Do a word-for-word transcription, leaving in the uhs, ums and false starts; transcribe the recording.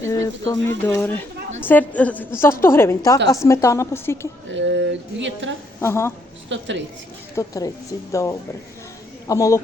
Помідори. Сир е, за сто гривень, так? Так. А сметана по скільки? Е, літра Ага, сто тридцять. сто тридцять, добре. А молоко?